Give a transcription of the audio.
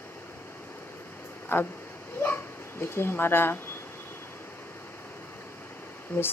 अब देखिए हमारा मिश्रण।